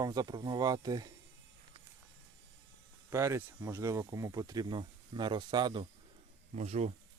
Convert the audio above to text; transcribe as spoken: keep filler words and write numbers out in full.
Вам запропонувати перець, можливо, кому потрібно на розсаду. Можу.